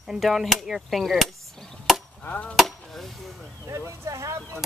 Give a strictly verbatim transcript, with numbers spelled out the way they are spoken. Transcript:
And don't hit your fingers. That means a half.